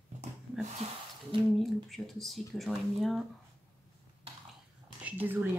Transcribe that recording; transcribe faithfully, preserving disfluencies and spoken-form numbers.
Ma petite Yumi Loupiote aussi que j'aurais bien. Je suis désolée.